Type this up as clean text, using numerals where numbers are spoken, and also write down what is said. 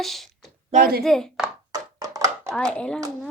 Hadi. Ay Elen.